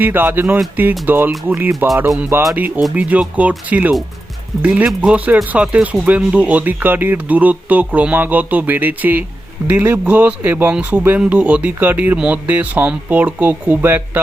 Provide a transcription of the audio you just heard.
রাজনৈতিক দলগুলি বারংবারই অভিযোগ করছিল দিলীপ ঘোষের সাথে শুভেন্দু অধিকারীর দূরত্ব ক্রমাগত বেড়েছে। দিলীপ ঘোষ এবং শুভেন্দু অধিকারীর মধ্যে সম্পর্ক খুব একটা